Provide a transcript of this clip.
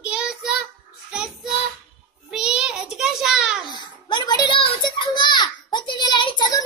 Gives stress free education. మన బడిలో ఉచితంగా ఒత్తిడి లేని చదువు.